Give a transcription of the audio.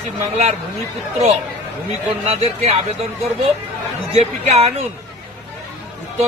বাংলার ভূমিপুত্র ভূমিকন্যাদেরকে আবেদন করব, বিজেপিকে আনুন। উত্তর।